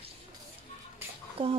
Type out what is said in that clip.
Koj